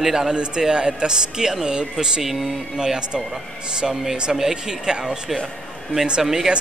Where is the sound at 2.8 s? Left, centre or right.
Right.